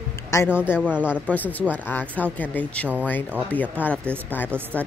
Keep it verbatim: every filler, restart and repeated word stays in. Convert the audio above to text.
I know there were a lot of persons who had asked how can they join or be a part of this Bible study.